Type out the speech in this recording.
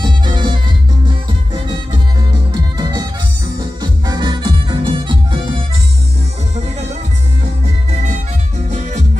La familia Cruz.